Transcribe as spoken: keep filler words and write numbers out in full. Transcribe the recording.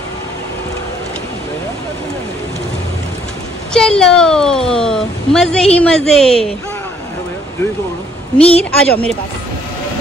चलो मजे ही मजे। मीर आ जाओ मेरे पास।